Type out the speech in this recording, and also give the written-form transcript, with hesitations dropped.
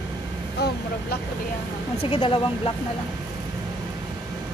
Oh, mura black ko diya. Sige, dalawang black na lang.